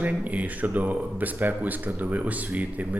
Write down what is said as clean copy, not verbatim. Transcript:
І щодо безпекової складової освіти,